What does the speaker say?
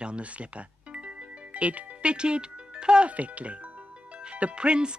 On the slipper. It fitted perfectly. The prince